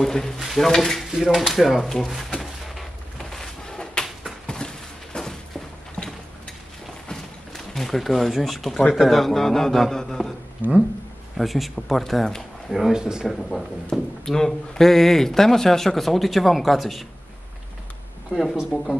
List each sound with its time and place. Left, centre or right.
0.0 s speech: centre
1.1 s speech: centre
1.4 s a sound: centre; by 6.1 s left
7.5 s speech: centre
9.2 s speech: centre
10.6 s speech: right
11.3 s speech: centre
12.9 s speech: centre
13.4 s speech: centre
18.3 s speech: centre